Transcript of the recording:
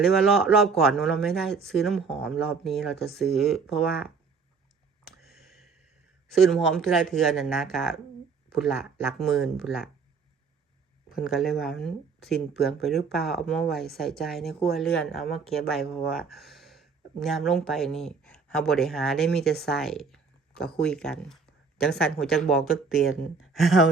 เรียกว่ารอบก่อนนู้นเราไม่ได้ซื้อน้ำหอม รอบนี้เราจะซื้อ เพราะว่า ซื้อน้ำหอมทีละเทื่อนั่นนะ กะพุ้นละ หลักหมื่นพุ้นละ เพิ่นก็เลยว่ามันสิ้นเปลืองไปหรือเปล่า เอามาไว้ใช้จ่ายในครัวเรือน เอามาเก็บไว้ เพราะว่ายามลงไปนี่ เฮาบ่ได้หาได้ มีแต่ใช้ ก็คุยกัน จั่งซั้น ฮู้จักบอกจักเตือน เฮา